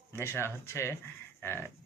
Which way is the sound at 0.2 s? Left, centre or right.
Left.